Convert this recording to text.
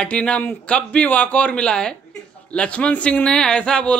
Platinum cup भी walkover मिला है। लक्ष्मण सिंह ने ऐसा बोला।